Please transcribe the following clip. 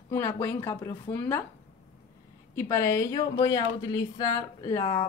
Una cuenca profunda. Y para ello voy a utilizar la